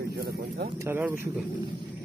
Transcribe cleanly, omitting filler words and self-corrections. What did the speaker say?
تالار بشو کن.